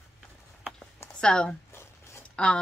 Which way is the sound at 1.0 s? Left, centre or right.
Centre.